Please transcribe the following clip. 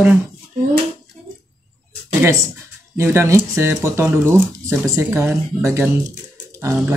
Okay guys, ni udang ni saya potong dulu, saya bersihkan bahagian belakang.